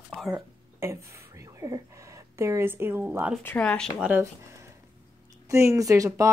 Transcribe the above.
are everywhere. There is a lot of trash, a lot of things. There's a box.